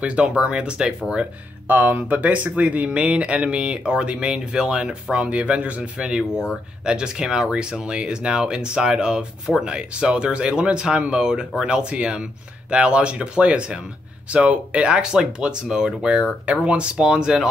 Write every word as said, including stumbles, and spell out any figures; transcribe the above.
Please don't burn me at the stake for it. Um, but basically the main enemy or the main villain from the Avengers Infinity War that just came out recently is now inside of Fortnite. So there's a limited time mode, or an L T M, that allows you to play as him. So it acts like Blitz mode, where everyone spawns in.